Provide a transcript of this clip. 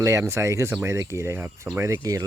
แล่นใส่คือสมัยแต่กี้เลยครับ สมัยแต่กี้